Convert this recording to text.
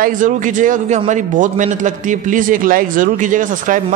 Like ज़रूर कीजिएगा क्योंकि हमारी बहुत मेहनत लगती है। प्लीज़ एक लाइक ज़रूर कीजिएगा, सब्सक्राइब मत।